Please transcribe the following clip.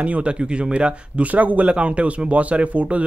नहीं होता, क्योंकि जो मेरा दूसरा गूगल अकाउंट है उसमें बहुत सारे फोटोज।